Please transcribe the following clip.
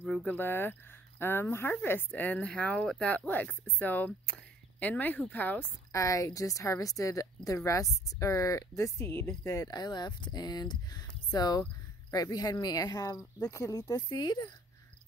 Arugula harvest and how that looks. So in my hoop house, I just harvested the rest, or the seed that I left, and so right behind me I have the Quelite seed.